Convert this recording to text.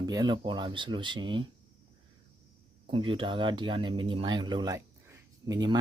ပြီးအဲ့လိုပေါ်လာပြီဆိုလို့ရှိရင်ကွန်ပျူတာကဒီကနေ minimize ကိုလုပ်လိုက်။ Minimize.